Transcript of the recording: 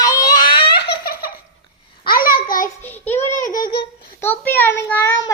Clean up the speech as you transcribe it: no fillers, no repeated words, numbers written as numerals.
അല്ല ഗൈസ്, ഇവിടെ നിങ്ങൾക്ക് തൊപ്പിയാണ് കാണാൻ.